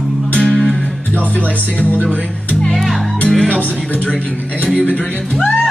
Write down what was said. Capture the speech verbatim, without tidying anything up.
Y'all feel like singing a little bit with me? Yeah. It helps if you've been drinking. Any of you been drinking?